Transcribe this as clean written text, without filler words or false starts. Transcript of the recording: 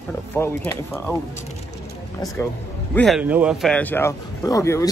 Where the fuck we came from? Oh, let's go. We had to know up fast, y'all. We gonna get with.